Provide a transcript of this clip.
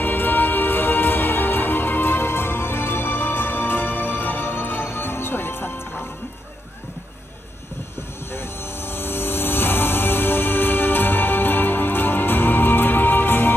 Şöyle taktım alalım. Evet.